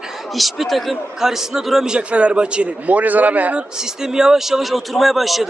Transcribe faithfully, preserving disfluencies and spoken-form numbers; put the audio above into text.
Hiçbir takım karşısında duramayacak Fenerbahçe'nin. Mourinho abi. Mourinho'nun sistemi yavaş yavaş oturmaya başladı.